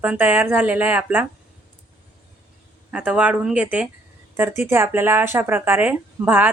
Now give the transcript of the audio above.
पण तयार झालेला आहे आपला. आता वाढवून घेते. तर तिथे आपल्याला अशा प्रकारे भात.